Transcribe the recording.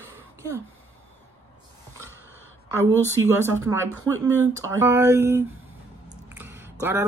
Yeah. I will see you guys after my appointment. I got out.